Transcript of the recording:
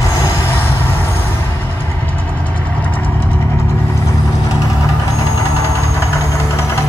(no speech)